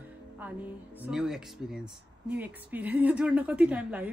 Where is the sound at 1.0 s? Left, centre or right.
Centre.